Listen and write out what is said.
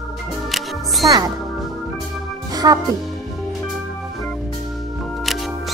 Sad, happy.